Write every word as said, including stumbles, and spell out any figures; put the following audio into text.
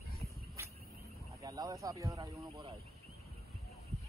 Aquí al lado de esa piedra hay uno por ahí.